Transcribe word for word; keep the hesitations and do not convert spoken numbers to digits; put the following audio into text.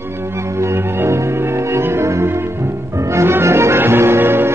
(no speech)